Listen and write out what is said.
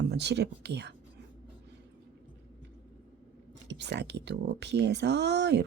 한번 칠해 볼게요. 잎사귀도 피해서.